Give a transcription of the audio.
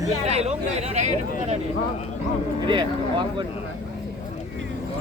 ได้ลงได้เท่าไหร่นี่เด้ของคน